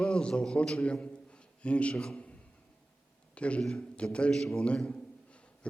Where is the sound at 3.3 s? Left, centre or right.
Left.